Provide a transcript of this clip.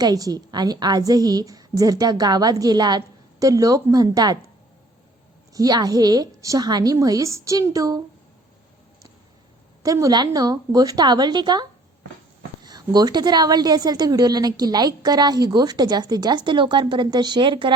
ऐकायची. आणि आजही जर त्या गावात गेलात तर लोक म्हणतात, ही आहे शहाणी म्हैस चिंटू. तर मुलांनो, गोष्ट आवडली का? गोष्ट जर आवडली असेल तर व्हिडिओला नक्की लाईक करा. ही गोष्ट जास्तीत जास्त लोकांपर्यंत शेअर करा.